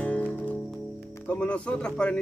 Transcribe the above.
Como nosotros para